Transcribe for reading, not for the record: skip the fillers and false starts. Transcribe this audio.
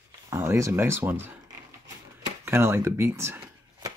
Oh, these are nice ones. Kind of like the Beats.